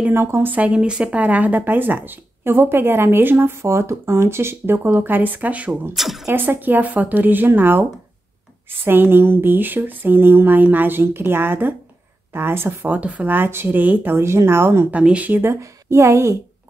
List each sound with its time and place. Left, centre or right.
0.1 s speech: right; by 5.8 s centre
5.9 s a woman's voice: centre
6.3 s speech: right
8.8 s speech: right
12.9 s speech: right
14.9 s speech: centre; by 16.3 s right